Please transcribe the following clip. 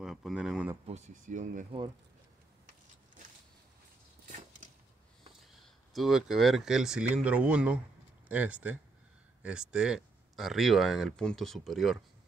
Voy a poner en una posición mejor. Tuve que ver que el cilindro 1, este, esté arriba en el punto superior.